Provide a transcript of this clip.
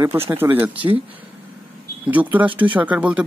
প্রশ্নে চলে যাচ্ছি, যুক্তরাষ্ট্রীয় সরকার বলতে